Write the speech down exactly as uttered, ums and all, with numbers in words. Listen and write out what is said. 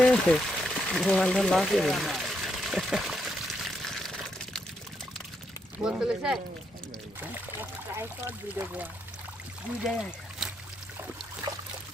বোয়ালটা লাফিয়ে। বলতে। দুইটাই।